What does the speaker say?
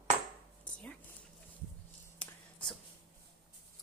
Here. So.